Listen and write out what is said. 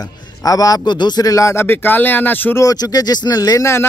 अब आपको दूसरी लाट अभी काले आना शुरू हो चुके, जिसने लेना है ना।